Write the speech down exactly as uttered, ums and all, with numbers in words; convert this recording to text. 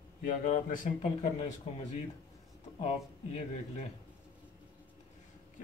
या अगर आपने सिंपल करना है इसको मज़ीद, तो आप ये देख लें। कि।